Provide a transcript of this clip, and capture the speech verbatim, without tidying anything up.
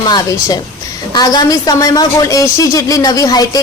આવી છે. આગામી સમયમાં કુલ એંશી જેટલી નવી હાઈટેક.